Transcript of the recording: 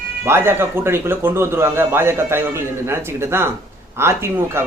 பாஜக கூட்டணிக்குள்ள கொண்டு வந்துருவாங்க பாஜக தலைவர்கள் என்று நினைச்சுக்கிட்டு தான் அதிமுக.